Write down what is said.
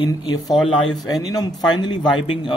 in a For Life, and finally vibing.